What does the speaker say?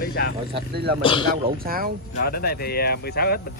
Rồi sạch đi là mình lau rượu sao? Rồi đến đây thì 16S mình.